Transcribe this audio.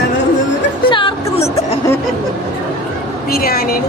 ഷാർക്കുന്ന്. Biryani.